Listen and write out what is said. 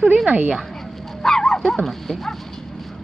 れないや。ちょっと待って。